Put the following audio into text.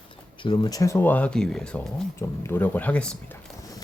주름을 최소화하기 위해서 좀 노력을 하겠습니다.